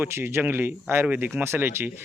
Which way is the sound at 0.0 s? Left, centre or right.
Right.